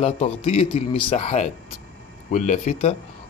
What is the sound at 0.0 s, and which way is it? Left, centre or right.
A man's voice, left.